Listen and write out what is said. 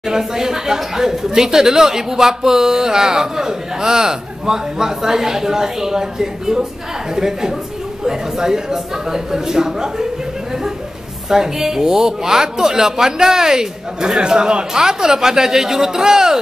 Saya tak ada. Cerita dulu ibu bapa. Ha. Ha. Mak saya adalah seorang cikgu matematik. Bapa saya adalah seorang pensyarah sains. Oh, patutlah pandai. Patutlah pandai jadi jurutera.